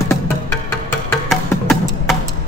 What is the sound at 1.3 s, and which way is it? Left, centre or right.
Music, centre.